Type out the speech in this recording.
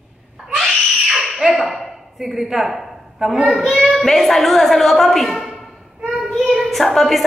Epa, sin gritar. Está muy. Ven, saluda, saluda a papi. No quiero. Papi.